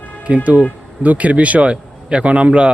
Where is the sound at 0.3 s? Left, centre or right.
Right.